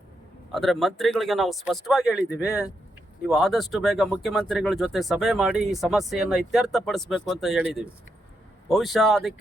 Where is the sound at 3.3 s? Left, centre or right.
Centre.